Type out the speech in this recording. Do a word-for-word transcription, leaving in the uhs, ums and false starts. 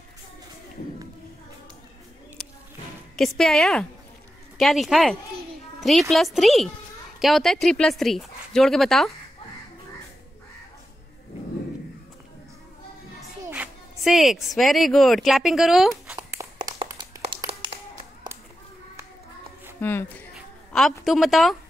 किस पे आया? क्या लिखा है? Three plus three. क्या होता है three plus three? जोड़ के बताओ। Six. Very good, clapping करो। हम्म, अब तुम बताओ।